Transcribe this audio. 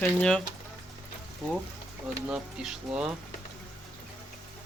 Оп, одна пішла.